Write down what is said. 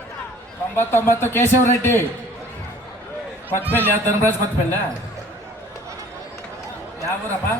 99 Keshava Reddy, Kothapalli, Dharmaraj Kothapalli. ಯಾವ ಊರಪ್ಪ?